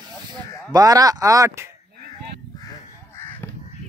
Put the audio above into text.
12-8।